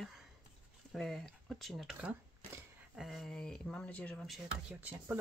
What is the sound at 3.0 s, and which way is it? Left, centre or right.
Speech, centre.